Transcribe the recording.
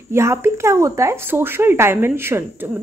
यहाँ पे क्या होता है, सोशल डायमेंशन।